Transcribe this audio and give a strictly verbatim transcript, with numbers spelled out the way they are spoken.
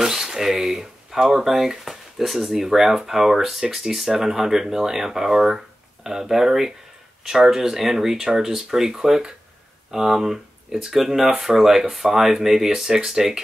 First, a power bank. This is the RAVPower sixty-seven hundred milliamp hour uh, battery. Charges and recharges pretty quick. Um, it's good enough for like a five, maybe a six day